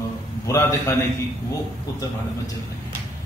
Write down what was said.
बुरा दिखाने की, वो उत्तर भारत में चल रही है।